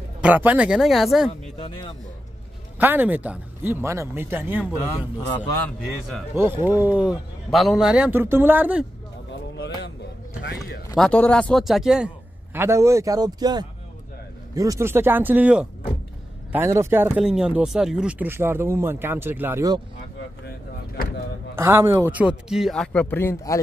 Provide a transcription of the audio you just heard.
Propan ekan gazi. Metani ham bor. Qani metani? Mana metani ham bor ekan, do'stlar. Propan, benzin. Oho, ballonlari ham turibdimi ularni? Ballonlari ham bor. Tayyor. Motor расход aka. Ходовой, коробка. Yurish turishda kamchilik yo'q. Тонировка qilingan, do'stlar, yurish turishlarda umuman kamchiliklar yo'q. Aquaprint, Alcantara. Hamma yo'g'i чётки, akvaprint.